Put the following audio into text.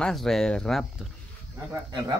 Más el Raptor. El Raptor.